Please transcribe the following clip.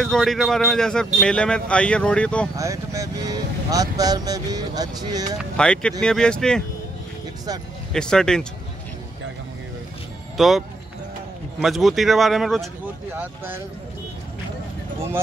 इस रोड़ी के बारे में, जैसे मेले में आई है रोड़ी तो हाइट में भी हाथ पैर में भी अच्छी है। हाइट कितनी है अभी इसकी? 61 इंच। तो मजबूती के बारे में कुछ? मजबूती हाथ पैर।